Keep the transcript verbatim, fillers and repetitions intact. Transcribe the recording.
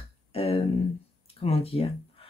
euh, comment dire?